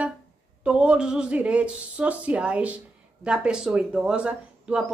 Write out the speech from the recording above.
Todos os direitos sociais da pessoa idosa, do